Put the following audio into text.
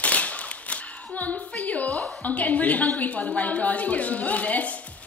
One for you. I'm getting really hungry, by the way, guys, watching you do this.